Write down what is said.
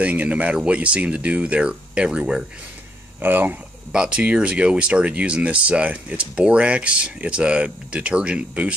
And no matter what you seem to do, they're everywhere. Well, about 2 years ago, we started using this. It's Borax. It's a detergent booster.